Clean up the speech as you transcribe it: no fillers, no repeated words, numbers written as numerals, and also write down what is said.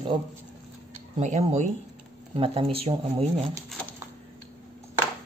Loob. May amoy. Matamis yung amoy niya.